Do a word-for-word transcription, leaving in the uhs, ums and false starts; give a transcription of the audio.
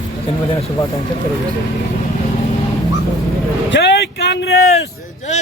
జన్మదిన శుభాకాంక్షలు తెలియజేస్తున్నాను. జై కాంగ్రెస్.